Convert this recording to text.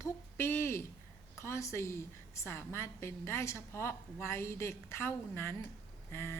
ทุกปี ข้อ 4 สามารถเป็นได้เฉพาะวัยเด็กเท่านั้น